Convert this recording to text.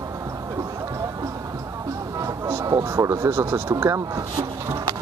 Spot for the visitors to camp.